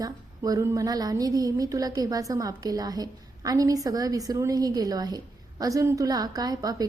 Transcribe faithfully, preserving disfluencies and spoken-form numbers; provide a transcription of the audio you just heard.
वरुण म्हणाला, निधी, मी तुला केव्हाचं माफ केलं आहे आणि मी सगळं विसरूनही गेलो आहे. अजून तुला काय अपेक्षा?